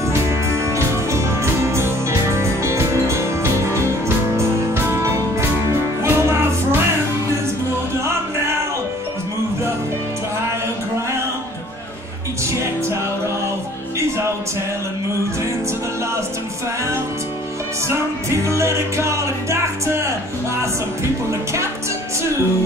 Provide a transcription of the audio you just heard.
Well, my friend has moved on now. He's moved up to higher ground. He checked out of his hotel and moved into the lost and found. Some people let it call him doctor, some people the captain too.